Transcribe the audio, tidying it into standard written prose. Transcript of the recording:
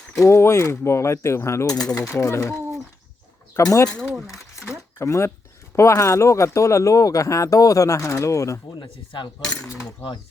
โอ้ย บอกหลายเติบ 5 โลมันก็บ่พอแล้ว ก็หมด 5 โลนะเบิด ก็หมด เพราะว่า 5 โลก็โตละโล ก็ห้าโตเท่านั้น 5 โลนะ ปูนน่ะสิสั่งเพิ่มอีกบ่พอ สิ